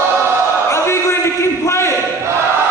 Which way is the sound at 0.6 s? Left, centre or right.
Left.